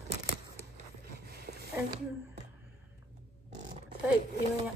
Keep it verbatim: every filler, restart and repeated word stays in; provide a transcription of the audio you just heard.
And like,